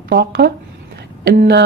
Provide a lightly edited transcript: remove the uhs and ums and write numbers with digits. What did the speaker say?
طاقة إن.